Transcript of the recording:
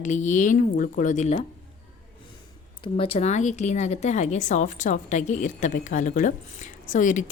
ಏನು ಉಳ್ಕೊಳ್ಳೋದಿಲ್ಲ. ತುಂಬ ಚೆನ್ನಾಗಿ ಕ್ಲೀನ್ ಆಗುತ್ತೆ, ಹಾಗೆ ಸಾಫ್ಟಾಗಿ ಇರ್ತವೆ ಕಾಲುಗಳು. ಸೊ ಈ ರೀತಿ.